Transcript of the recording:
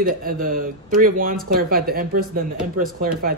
The Three of Wands clarified the Empress, then the Empress clarified